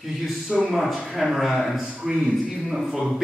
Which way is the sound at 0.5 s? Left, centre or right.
Centre.